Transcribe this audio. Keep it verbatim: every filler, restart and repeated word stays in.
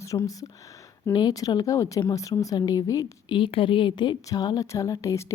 Mushrooms నేచురల్గా వచ్చే mushrooms అండి ఇవి. ఈ కర్రీ అయితే చాలా చాలా టేస్టీ.